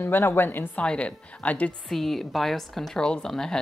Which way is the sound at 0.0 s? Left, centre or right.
Left.